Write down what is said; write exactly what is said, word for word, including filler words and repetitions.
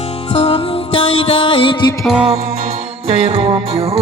สมใจได้ที่ชม ใจรวมอยู่